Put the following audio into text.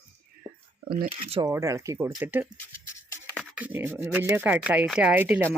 ഒന്ന് ചോടിളക്കി കൊടുത്തിട്ട്, വലിയ ടൈറ്റ് ആയിട്ടില്ല.